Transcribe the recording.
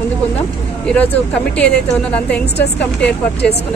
ముందుకుందాం. ఈరోజు కమిటీ ఏదైతే ఉన్నదో అంత యంగ్స్టర్స్ కమిటీ ఏర్పాటు చేసుకున్నారు.